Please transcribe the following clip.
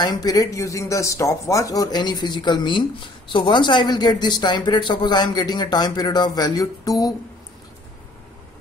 Time period using the stopwatch or any physical mean. So once I will get this time period, suppose I am getting a time period of value 2.